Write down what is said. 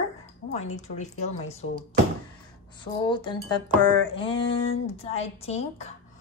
Oh, I need to refill my salt. Salt and pepper, and I think